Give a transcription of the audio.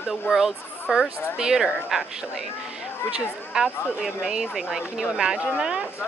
The world's first theater, actually, which is absolutely amazing. Like, can you imagine that?